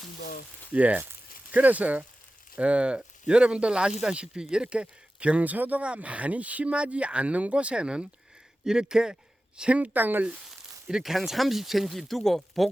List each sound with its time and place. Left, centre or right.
0.7 s speech: right; by 9.1 s centre
9.6 s speech: right
9.9 s speech: right
11.0 s speech: centre